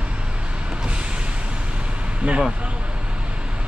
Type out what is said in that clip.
Nu va.